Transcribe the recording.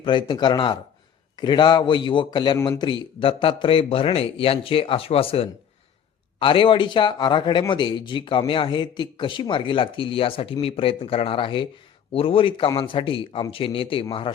प्रयत्न करणार. क्रीडा व युवक कल्याण मंत्री दत्तात्रय भरणे यांचे आश्वासन. आरेवाडीच्या आराखड्यामध्ये जी कामे आहेत ती कशी मार्गी लागतील यासाठी मी प्रयत्न करणार आहे. उर्वरित कामांसाठी आमचे नेते महाराष्ट्र.